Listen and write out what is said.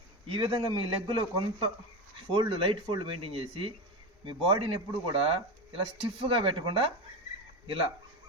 ఈ విధంగా మీ లెగ్గులో కొంత fold, light fold maintain చేసి మీ బాడీని ఎప్పుడు కూడా ఇలా స్టిఫ్గా పెట్టకుండా ఇలా.